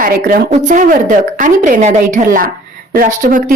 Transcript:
कार्यक्रम उत्साहवर्धक आणि प्रेरणादायी ठरला. राष्ट्रभक्ती.